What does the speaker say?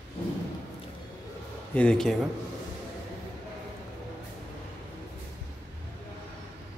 ये देखिएगा।